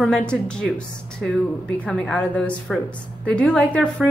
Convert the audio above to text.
Fermented juice to be coming out of those fruits. They do like their fruit.